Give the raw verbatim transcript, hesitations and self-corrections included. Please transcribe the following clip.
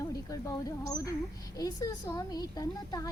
ನೋಡಿಕೊಳ್ಬಹುದು. ಹೌದು, ಯೇಸು ಸ್ವಾಮಿ ತನ್ನ ತಾಯಿ.